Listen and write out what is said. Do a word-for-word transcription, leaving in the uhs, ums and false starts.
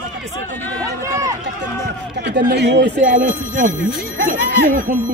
Capitaine yo essaie à l'anti vite. Nous rencontre.